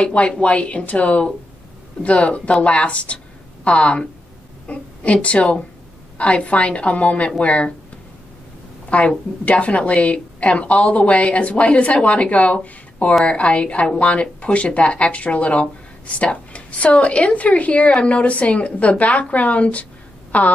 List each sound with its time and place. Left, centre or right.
0.0 s a woman's voice: left
8.9 s a woman's voice: left